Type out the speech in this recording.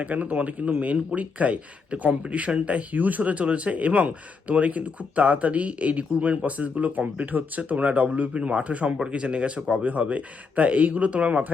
কেন, তোমাদের কিন্তু মেন পরীক্ষায় কম্পিটিশনটা হিউজ হতে চলেছে এবং তোমাদের কিন্তু খুব তাড়াতাড়ি এই রিক্রুটমেন্ট প্রসেসগুলো কমপ্লিট হচ্ছে। তোমরা ডব্লিউবিপির মাঠও সম্পর্কে জেনে গেছো কবে হবে, তা এইগুলো তোমরা মাথায়।